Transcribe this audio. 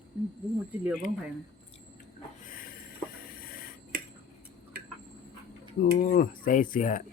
บ่ฮู้สิเหลียวเบิ่งไผนะ โอ้ ใส่เสื้อ